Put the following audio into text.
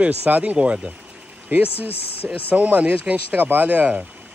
Dispersada engorda. Esses são o manejo que a gente trabalha.